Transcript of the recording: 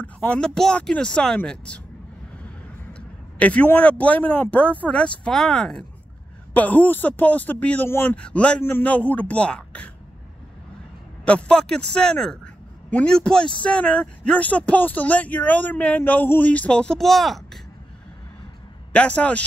On the blocking assignment. If you want to blame it on Burford, that's fine. But who's supposed to be the one letting them know who to block? The fucking center. When you play center, you're supposed to let your other man know who he's supposed to block. That's how it